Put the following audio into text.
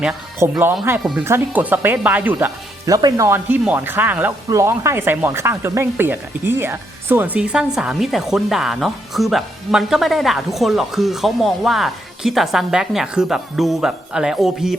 เนี้ยผมร้องไห้ผมถึงขั้นที่กด spacebar หยุดอะแล้วไปนอนที่หมอนข้างแล้วร้องไห้ใส่หมอนข้างจนแม่งเปียกอะเฮียส่วนซีซั่น3มีแต่คนด่าเนาะคือแบบมันก็ไม่ได้ด่าทุกคนหรอกคือเขามองว่าคิตาซันแบ็กเนี่ยคือแบบดูแบบอะไร OP.